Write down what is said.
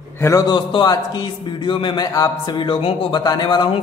Hello दोस्तों, आज की इस वीडियो में मैं आप सभी लोगों को बताने वाला हूं।